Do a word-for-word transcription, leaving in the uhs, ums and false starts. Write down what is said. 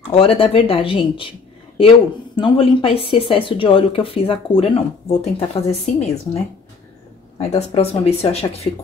Hora da verdade, gente. Eu não vou limpar esse excesso de óleo que eu fiz a cura, não. Vou tentar fazer assim mesmo, né? Aí, das próximas vezes, se eu achar que ficou